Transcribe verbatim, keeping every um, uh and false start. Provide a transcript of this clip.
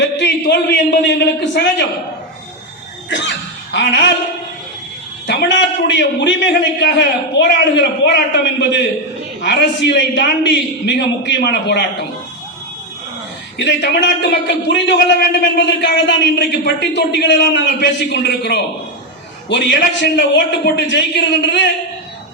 வெற்றி தோல்வி என்பது எங்களுக்கு சகஜம். ஆனால் தமிழ்நாட்டுடைய உரிமைகளுக்காக போராடுகிற போராட்டம் என்பது அரசியலை தாண்டி மிக முக்கியமான போராட்டம். இதை தமிழ்நாட்டு மக்கள் புரிந்து கொள்ள வேண்டும் என்பதற்காக தான் இன்றைக்கு பட்டி தொட்டிகள் எல்லாம் நாங்கள் பேசிக் கொண்டிருக்கிறோம். ஒரு எலெக்ஷன்ல ஓட்டு போட்டு ஜெயிக்கிறதுன்றது.